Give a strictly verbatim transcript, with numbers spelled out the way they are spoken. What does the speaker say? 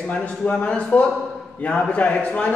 Minus two y minus four, यहाँ बचा x minus.